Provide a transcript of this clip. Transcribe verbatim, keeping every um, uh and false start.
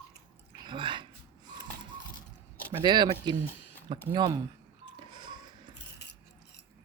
มาเด้อมากินหมักย่อม